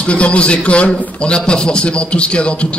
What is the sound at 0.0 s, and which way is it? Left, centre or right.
A man's voice, left.